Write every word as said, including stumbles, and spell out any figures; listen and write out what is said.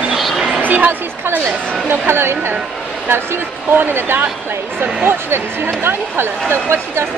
See how she's colorless, no color in her. Now she was born in a dark place, so unfortunately she hasn't got any color. So what she does